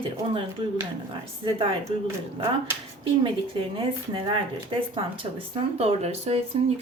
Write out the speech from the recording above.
Onların duygularına dair, size dair duygularında bilmedikleriniz nelerdir? Destem çalışsın, doğruları söylesin.